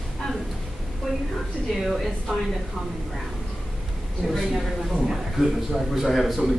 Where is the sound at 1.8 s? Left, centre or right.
Centre.